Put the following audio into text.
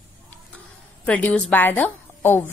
Produced by the ovary.